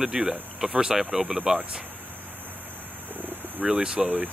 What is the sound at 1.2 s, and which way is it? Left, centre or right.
Speech, right.